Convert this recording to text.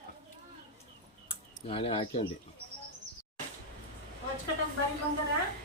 ನಾನೇ ಹಾಕ್ಯಂಡೆ. ಅಚ್ಚುಕಟ್ಟಾಗಿ ಬರೀ ಬಂಗಾರ.